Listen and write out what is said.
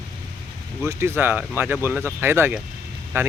गोष्टीचा, माझ्या बोलण्याचा फायदा घ्या. कारण.